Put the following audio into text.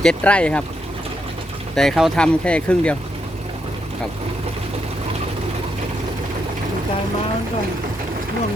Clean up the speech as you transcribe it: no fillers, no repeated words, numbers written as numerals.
7 ไร่ครับ แต่เขาทำแค่ครึ่งเดียว ครับ ใจมาก็ ร่วง